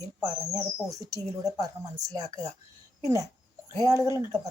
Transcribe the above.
പറഞ്ഞ് അത് പോസിറ്റീവിലൂടെ പറഞ്ഞ് മനസ്സിലാക്കുക. പിന്നെ കുറേ ആളുകളുണ്ട് കേട്ടോ.